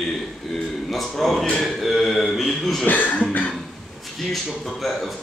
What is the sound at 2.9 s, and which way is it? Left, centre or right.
Cough, left.